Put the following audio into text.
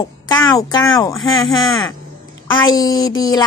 69955 ID.